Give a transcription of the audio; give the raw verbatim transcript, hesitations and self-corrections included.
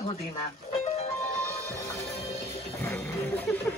Година.